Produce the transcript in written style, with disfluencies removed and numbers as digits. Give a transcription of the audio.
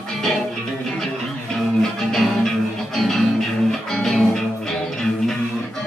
(no speech)